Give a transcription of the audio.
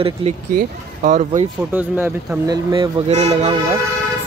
Click किए और वही फ़ोटोज़ मैं अभी थंबनेल में वगैरह लगाऊंगा।